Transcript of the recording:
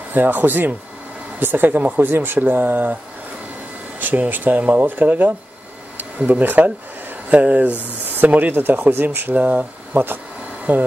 האחוזים, לשחק עם אחוזים של 72 מעלות כרגע במיכל, זה מוריד את האחוזים של.